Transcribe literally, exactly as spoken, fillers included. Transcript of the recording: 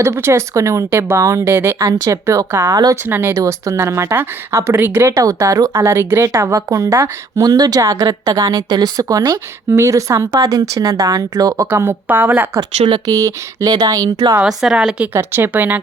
పొదుపు చేసుకుని ఉంటే బాగుండేదే అని చెప్పి ఒక ఆలోచన అనేది వస్తుందన్నమాట. అప్పుడు రిగ్రెట్ అవుతారు. అలా రిగ్రెట్ అవ్వకుండా ముందు జాగ్రత్తగానే తెలుసుకొని మీరు సంపాదించిన దాంట్లో ఒక ముప్పావల ఖర్చులకి లేదా ఇంట్లో అవసరాలకి ఖర్చు అయిపోయినా.